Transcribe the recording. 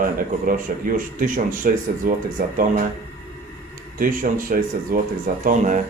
Ekogroszek już 1600 zł za tonę. 1600 zł za tonę.